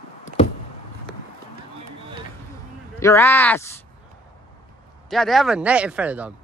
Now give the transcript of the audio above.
Your ass! Yeah, they have a net in front of them.